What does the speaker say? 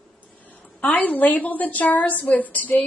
I label the jars with today's